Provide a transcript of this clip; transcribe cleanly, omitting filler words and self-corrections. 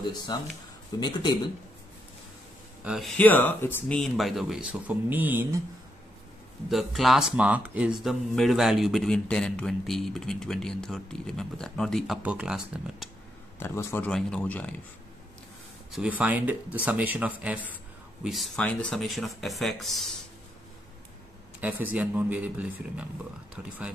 This sum, we make a table. Here it's mean, by the way. So for mean, the class mark is the mid value between 10 and 20, between 20 and 30. Remember that, not the upper class limit. That was for drawing an ogive. So we find the summation of f, we find the summation of fx. F is the unknown variable, if you remember. 35.